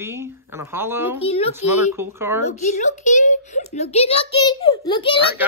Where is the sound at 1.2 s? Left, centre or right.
Centre.